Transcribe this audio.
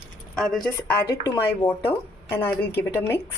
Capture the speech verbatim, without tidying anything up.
I will just add it to my water and I will give it a mix.